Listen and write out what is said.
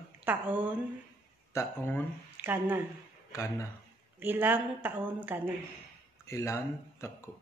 Taon. Taon. Ka na. Ka na. Ilang taon ka na? Ilan.